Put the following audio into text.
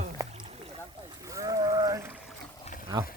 เอา